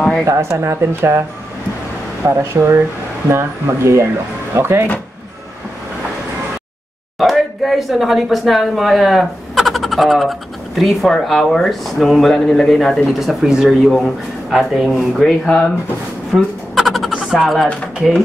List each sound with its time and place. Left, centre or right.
0.3 s speech: right
2.2 s speech: right
7.2 s speech: centre
13.0 s speech: centre
16.7 s a sound: centre